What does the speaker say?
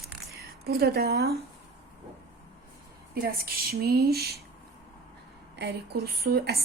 Burada da biraz kişmiş, ərik qurusu.